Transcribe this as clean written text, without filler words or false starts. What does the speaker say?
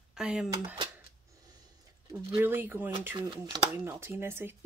I am really going to enjoy melting this.